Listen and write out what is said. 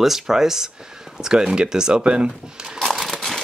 List price. Let's go ahead and get this open.